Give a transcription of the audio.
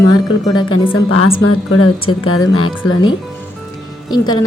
మార్కులు కూడా కనీసం పాస్ మార్క్ కూడా వచ్చేది కాదు మ్యాథ్స్లోని. ఇంకా.